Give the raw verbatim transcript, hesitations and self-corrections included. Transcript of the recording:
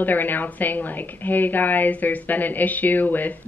They're announcing like, hey guys, there's been an issue with